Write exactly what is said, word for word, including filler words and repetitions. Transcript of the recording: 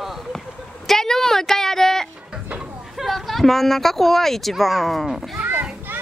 じゃあもう一回やる。真ん中怖い一番。